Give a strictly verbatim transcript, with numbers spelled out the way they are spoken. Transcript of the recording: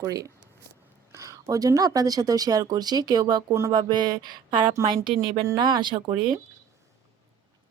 করি। ওই জন্য আপনাদের সাথেও শেয়ার করছি, কেউ বা কোনোভাবে খারাপ মাইন্ডে নেবেন না আশা করি।